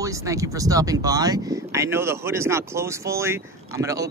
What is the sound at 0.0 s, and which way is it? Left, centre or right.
Speech, centre.